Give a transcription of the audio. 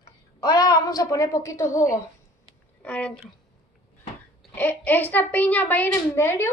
Ahora vamos a poner poquito jugo adentro. Esta piña va a ir en medio.